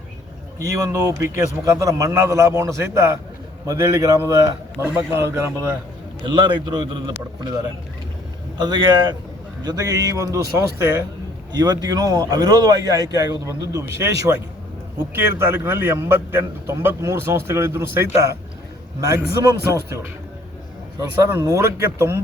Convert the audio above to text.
ಈ ಒಂದು PKS ಮುಖಾಂತರ ಮಣ್ಣಾದ ಲಾಭವನ್ನು ಸಹಿತ ಮದೇಳಿ ಗ್ರಾಮದ, ಮದಮಕ್ನಾಳ ಗ್ರಾಮದ ಎಲ್ಲ ರೈತರು ಇದರಿಂದ ಪಡ್ಕೊಂಡಿದ್ದಾರೆ. ಅದಕ್ಕೆ ಜೊತೆಗೆ ಈ ಒಂದು ಸಂಸ್ಥೆ ಇವತ್ತಿಗೂ ಅವಿರೋಧವಾಗಿ ಆಯ್ಕೆ ಆಗೋದು ಬಂದದ್ದು ವಿಶೇಷವಾಗಿ ಹುಕ್ಕೇರಿ ತಾಲೂಕಿನಲ್ಲಿ 88, 93 ಸಂಸ್ಥೆಗಳಿದ್ದರೂ ಸಹಿತ ಮ್ಯಾಕ್ಸಿಮಮ್ ಸಂಸ್ಥೆಗಳು ಸರ್ 100ಕ್ಕೆ 90.